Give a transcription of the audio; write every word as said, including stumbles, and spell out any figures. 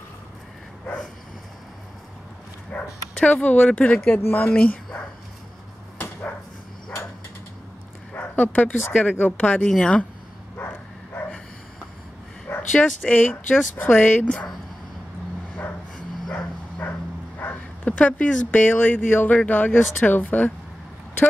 Tova would have been a good mommy. Oh, puppy's gotta go potty now. Just ate, just played. The puppy is Bailey, the older dog is Tova.